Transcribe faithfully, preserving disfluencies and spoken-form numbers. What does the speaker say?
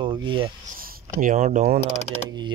हो गई है, यहाँ डाउन आ जाएगी।